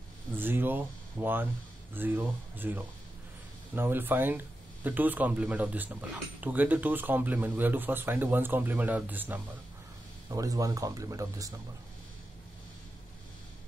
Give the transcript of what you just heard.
0 1 0 0. Now we'll find the 2's complement of this number. To get the 2's complement, we have to first find the 1's complement of this number. Now what is 1 complement of this number?